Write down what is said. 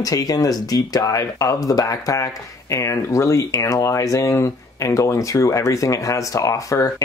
Taking this deep dive of the backpack and really analyzing and going through everything it has to offer.